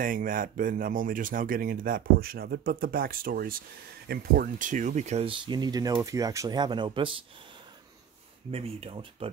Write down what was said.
Saying that, but I'm only just now getting into that portion of it. But the backstory's important too, because you need to know if you actually have an Opus. Maybe you don't, but